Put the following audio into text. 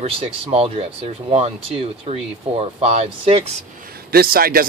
Or 6 small drips. There's 1, 2, 3, 4, 5, 6. This side doesn't.